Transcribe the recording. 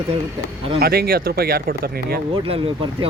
ಇರುತ್ತೆ ಆರಾಮ. ಅದೇಂಗೆ 10 ರೂಪಾಯಿಗೆ ಯಾರು ಕೊಡ್ತಾರೆ ನಿನಗೆ? ಹೋಟ್ಲಲ್ಲಿ ಪರಿಚಯ.